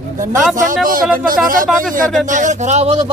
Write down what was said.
आप गन्ने को गलत बताकर वापस कर देते हैं। खराब हो तो।